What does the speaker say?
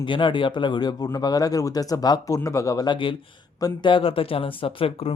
घेण्यासाठी आपल्याला व्हिडिओ पूर्ण बघावा लागेल, उद्याचा भाग पूर्ण बघावा लागेल. पण त्याकरता चॅनल सबस्क्राईब करून.